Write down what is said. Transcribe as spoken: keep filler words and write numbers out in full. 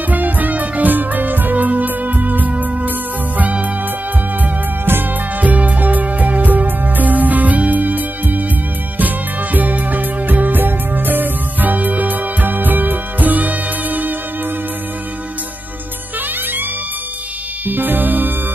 (no speech)